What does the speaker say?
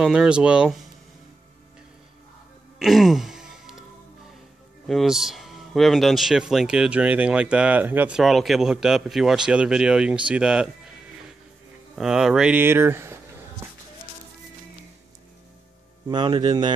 On there as well. We haven't done shift linkage or anything like that. I got the throttle cable hooked up. If you watch the other video, you can see that. Radiator mounted in there.